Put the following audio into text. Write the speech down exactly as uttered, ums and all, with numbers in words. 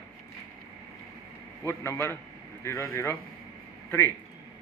Put number zero zero three.